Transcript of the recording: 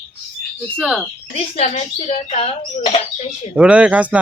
দেখছো? দিছিলাম একটু, তাও। এবারে খাস না।